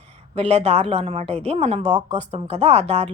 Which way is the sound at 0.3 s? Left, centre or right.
Right.